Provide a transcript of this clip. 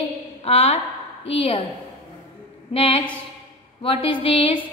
R, ear. Next, what is this?